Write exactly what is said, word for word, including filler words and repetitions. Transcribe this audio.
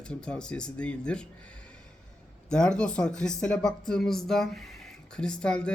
Yatırım tavsiyesi değildir. Değerli dostlar, kristale baktığımızda kristalde